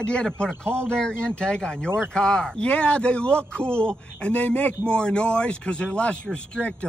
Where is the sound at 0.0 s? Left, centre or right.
Centre.